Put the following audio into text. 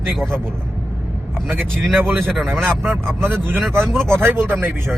নিয়ে কথা বললাম, আপনাকে চিনি না বলে সেটা নয়, মানে আপনাদের দুজনের কথা আমি কোনো কথাই বলতাম না এই বিষয়।